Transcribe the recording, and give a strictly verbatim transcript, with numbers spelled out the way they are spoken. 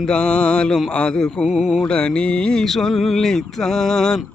இருந்தாலும் அது கூட நீ சொல்லித்தான்.